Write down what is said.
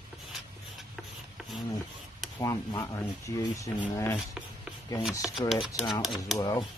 And the plant matter and juice in there getting scraped out as well.